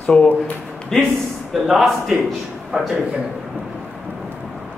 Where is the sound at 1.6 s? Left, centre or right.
Centre.